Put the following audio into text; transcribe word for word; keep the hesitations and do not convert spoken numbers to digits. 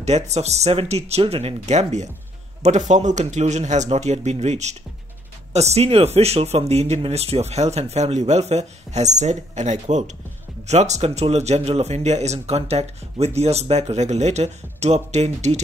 Deaths of seventy children in Gambia, but a formal conclusion has not yet been reached. A senior official from the Indian Ministry of Health and Family Welfare has said, and I quote, "Drugs Controller General of India is in contact with the Uzbek regulator to obtain detailed